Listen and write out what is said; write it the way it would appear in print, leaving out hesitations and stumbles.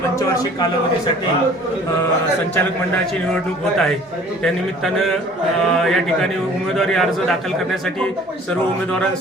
पंचवार्षिक कालावधीसाठी संचालक मंडळाची निवडणूक होत आहे. त्यानिमित्तानं या ठिकाणी उमेदवारी अर्ज दाखल करण्यासाठी सर्व उमेदवारांना.